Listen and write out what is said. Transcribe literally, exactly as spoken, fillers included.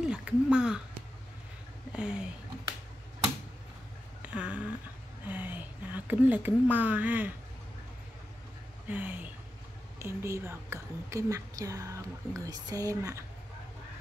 Là kính mo. Đây. Đó, đây, đó, kính là kính mo ha. Đây, em đi vào cận cái mặt cho mọi người xem ạ. À.